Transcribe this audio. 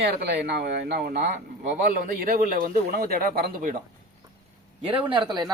நேரத்தில் என்ன ஆகும்னா, வவ்வால்ல வந்து இரவுல வந்து உணவு தேட பறந்து போயிடும். இரவு நேரத்தில் என்ன